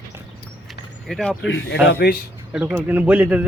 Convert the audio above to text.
এটা অফিস। এটা অফিস। এটা কিন্তু বলি।